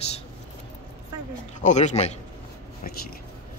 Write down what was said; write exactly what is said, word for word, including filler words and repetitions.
Oh, there's my, my key.